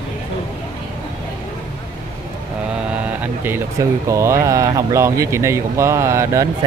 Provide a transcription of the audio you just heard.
Anh chị luật sư của Hồng Loan với chị Ni cũng có đến.